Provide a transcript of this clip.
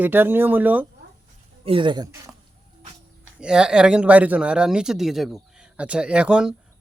এটার নিয়ম হলো, এই যে দেখেন, এরা কিন্তু বাইরে তো না, এরা নিচের দিকে যাইব। আচ্ছা, এখন।